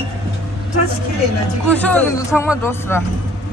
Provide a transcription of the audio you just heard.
སྐུ་ཞབས་འདི་ཚོ་ཚང་མ་འགྲོ་སོང་ར།